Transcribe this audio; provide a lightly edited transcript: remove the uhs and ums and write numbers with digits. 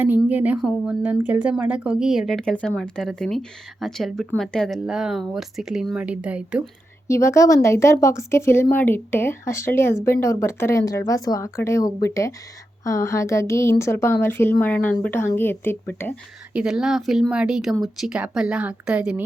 ನಾನು ಹಿಂಗೇ ಒಂದೊಂದು ಕೆಲಸ ಮಾಡೋಕೆ ಹೋಗಿ ಎರಡೆರಡು ಕೆಲಸ ಮಾಡ್ತಾಯಿರ್ತೀನಿ. ಚೆಲ್ಬಿಟ್ಟು ಮತ್ತೆ ಅದೆಲ್ಲ ಒರೆಸಿ ಕ್ಲೀನ್ ಮಾಡಿದ್ದಾಯಿತು. ಇವಾಗ ಒಂದು ಐದಾರು ಬಾಕ್ಸ್ಗೆ ಫಿಲ್ ಮಾಡಿಟ್ಟೆ. ಅಷ್ಟರಲ್ಲಿ ಹಸ್ಬೆಂಡ್ ಅವ್ರು ಬರ್ತಾರೆ ಅಂದ್ರಲ್ವ, ಸೊ ಆ ಕಡೆ ಹೋಗಿಬಿಟ್ಟೆ. ಹಾಗಾಗಿ ಇನ್ನು ಸ್ವಲ್ಪ ಆಮೇಲೆ ಫಿಲ್ ಮಾಡೋಣ ಅಂದ್ಬಿಟ್ಟು ಹಾಗೆ ಎತ್ತಿಟ್ಬಿಟ್ಟೆ. ಇದೆಲ್ಲ ಫಿಲ್ ಮಾಡಿ ಈಗ ಮುಚ್ಚಿ ಕ್ಯಾಪೆಲ್ಲ ಹಾಕ್ತಾಯಿದ್ದೀನಿ.